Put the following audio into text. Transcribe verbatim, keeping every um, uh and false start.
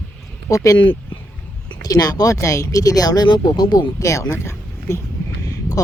ว่าเป็น ที่น่าพอใจปีที่แล้วเลยมาปลูกผักบุ้งแก้วเนาะจ้ะนี่